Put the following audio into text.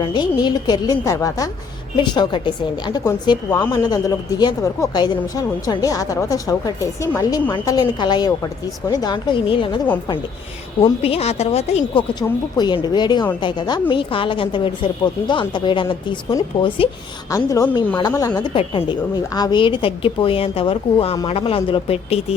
నీళ్లు కెర్లిన తర్వాత మీరు స్టవ్ కట్టేసేయండి. అంటే కొంతసేపు వామ్ అన్నది అందులోకి దిగేంత వరకు ఒక 5 నిమిషాలు ఉంచండి. ఆ తర్వాత స్టవ్ కట్టేసి మళ్ళీ మంటలేని కళాయి ఒకటి తీసుకొని దాంట్లో ఈ నీళ్ళు అన్నది వంపండి. వంపి ఆ తర్వాత ఇంకొక చెంబు పోయండి. వేడిగా ఉంటాయి కదా, మీ కాళ్ళకి ఎంత వేడి సరిపోతుందో అంత వేడి అన్నది తీసుకొని పోసి అందులో మీ మడమలు అన్నది పెట్టండి. ఆ వేడి తగ్గిపోయేంత వరకు ఆ మడమలు అందులో పెట్టి.